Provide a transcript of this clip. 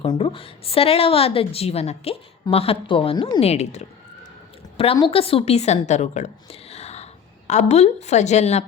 ಸರಳವಾದ ಜೀವನಕ್ಕೆ ಮಹತ್ವವನ್ನು ನೀಡಿದರು. ಪ್ರಮುಖ ಸೂಫಿ ಸಂತರುಗಳು ಅಬುಲ್ ಫಜಲ್ನ.